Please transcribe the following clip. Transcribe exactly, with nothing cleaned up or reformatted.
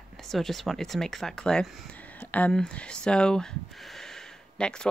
So I just wanted to make that clear. Um, so next